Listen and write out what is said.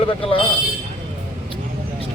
ಹೇಳ್ಬೇಕಲ್ಲ.